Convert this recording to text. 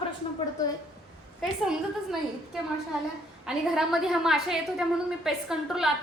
प्रश्न पडतोय, काही समजतच नाही. इतक्या माशा आल्या आणि घरामध्ये ह्या माशा येत होत्या म्हणून मी पेस्ट कंट्रोल.